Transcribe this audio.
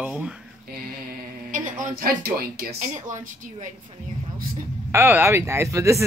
And it launched you right in front of your house. Oh, that'd be nice. But this is.